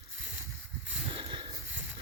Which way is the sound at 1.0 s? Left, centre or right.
Right.